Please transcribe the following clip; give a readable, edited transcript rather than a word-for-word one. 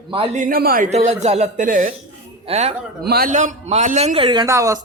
മലിനമായിട്ടുള്ള ജലത്തില് മലം കഴുകേണ്ട അവസ്ഥ.